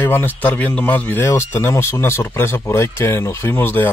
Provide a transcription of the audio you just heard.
Ahí van a estar viendo más videos. Tenemos una sorpresa por ahí que nos fuimos de